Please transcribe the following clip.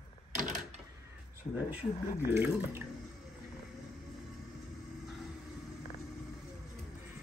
So that should be good.